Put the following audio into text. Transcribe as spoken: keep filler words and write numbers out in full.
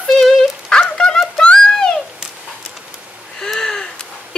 I'm gonna die.